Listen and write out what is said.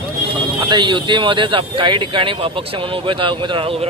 आता युतीमध्येच काही ठिकाणी अपक्ष म्हणून उमेदवार.